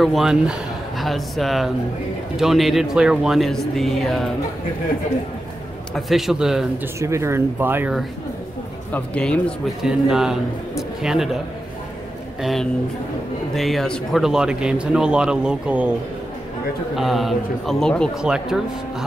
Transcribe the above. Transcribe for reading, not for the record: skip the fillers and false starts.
One has donated. PlayerWON is the official distributor and buyer of games within Canada, and they support a lot of games. I know a lot of local collectors.